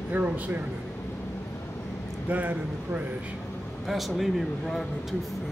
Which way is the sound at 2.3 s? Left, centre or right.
Right.